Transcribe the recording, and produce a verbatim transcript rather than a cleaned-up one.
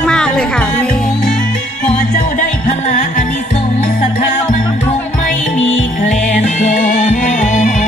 มาก ๆ เลยค่ะมี ขอเจ้าได้พลาอานิสงส์ศรัทธามั่นคงไม่มีแคลนคลอ